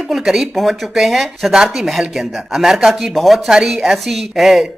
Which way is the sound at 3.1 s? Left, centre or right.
Centre.